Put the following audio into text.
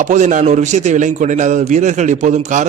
அப்போது நான் ஒரு விஷயத்தை விளங்கிக் கொண்டேன். அதாவது வீரர்கள் எப்போதும்.